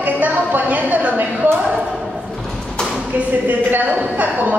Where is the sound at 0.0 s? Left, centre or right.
Right.